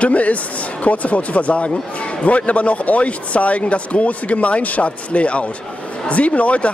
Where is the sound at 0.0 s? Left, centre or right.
Left.